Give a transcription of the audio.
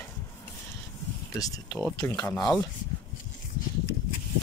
Peste tot, în canal.